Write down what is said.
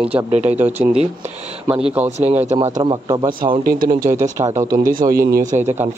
నుంచి అప్డేట్ అయితే వచ్చింది. మనకి కౌన్సిలింగ్ అయితే మాత్రం అక్టోబర్ 17 నుంచి అయితే స్టార్ట్ అవుతుంది. సో ఈ న్యూస్ అయితే కన్ఫర్మ్.